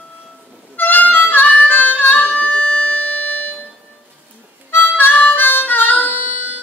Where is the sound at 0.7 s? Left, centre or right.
Left.